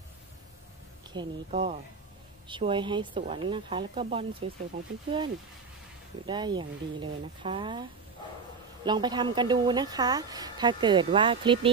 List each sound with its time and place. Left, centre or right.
1.1 s a woman's voice: centre
6.2 s a woman's voice: centre
8.8 s a woman's voice: centre